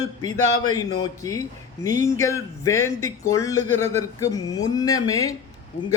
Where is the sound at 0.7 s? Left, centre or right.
Centre.